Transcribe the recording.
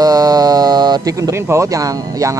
Dikendorin baut yang